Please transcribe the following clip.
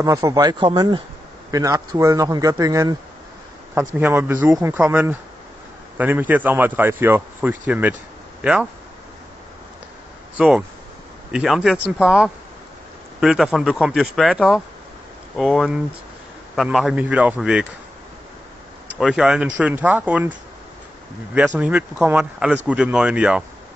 Mal vorbeikommen. Bin aktuell noch in Göppingen. Kannst mich ja mal besuchen kommen. Dann nehme ich dir jetzt auch mal 3, 4 Früchtchen mit. Ja? So, ich ernte jetzt ein paar. Bild davon bekommt ihr später. Und dann mache ich mich wieder auf den Weg. Euch allen einen schönen Tag und wer es noch nicht mitbekommen hat, alles Gute im neuen Jahr.